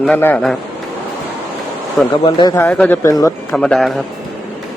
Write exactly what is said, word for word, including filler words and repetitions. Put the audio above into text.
ด้านหน้านะครับ ส่วนขบวนท้ายๆก็จะเป็นรถธรรมดานะครับ